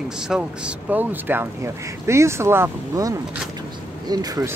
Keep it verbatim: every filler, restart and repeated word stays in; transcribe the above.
So exposed down here. They used a lot of aluminum, which was interesting.